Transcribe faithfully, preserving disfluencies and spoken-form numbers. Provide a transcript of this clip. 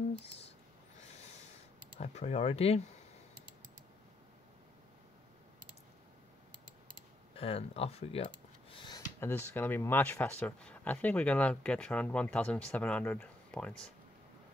High priority. And off we go. And this is gonna be much faster. I think we're gonna get around one thousand seven hundred points.